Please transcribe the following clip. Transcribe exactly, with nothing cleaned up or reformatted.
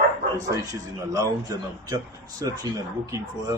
They say she's in a lounge, and I've kept searching and looking for her.